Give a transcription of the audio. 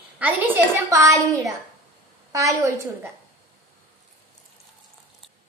അതിനുശേഷം പാലും ഇടാം. പാൽ ഒഴിച്ചു കൊടുക്കാം.